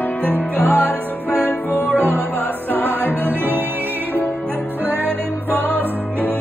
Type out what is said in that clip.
That God has a plan for all of us. I believe that plan involves me.